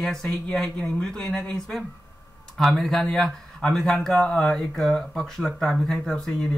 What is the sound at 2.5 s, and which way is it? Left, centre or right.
Speech, centre.